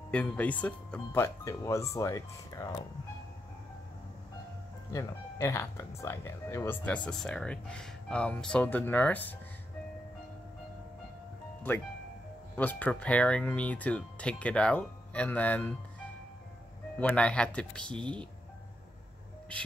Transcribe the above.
Invasive, but it was like, you know, it happens, I guess. It was necessary. So the nurse, like, was preparing me to take it out, and then when I had to pee, she